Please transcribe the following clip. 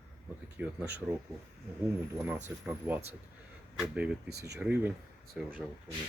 Отакі от на широку гуму 12 на 20 по 9 тисяч гривень. Це вже от вони.